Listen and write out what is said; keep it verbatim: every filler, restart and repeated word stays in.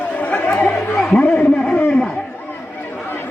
மரம்.